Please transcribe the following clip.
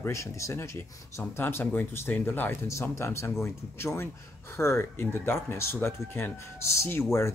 Vibration, this energy. Sometimes I'm going to stay in the light, and sometimes I'm going to join her in the darkness so that we can see where